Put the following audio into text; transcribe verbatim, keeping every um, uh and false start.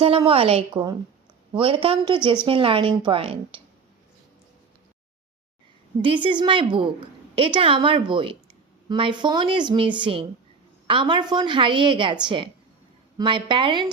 আসসালামু আলাইকুম। Welcome to Jesmin Learning Point. This is my book. এটা আমার বই। My phone is missing. আমার ফোন হারিয়ে গেছে। My parents.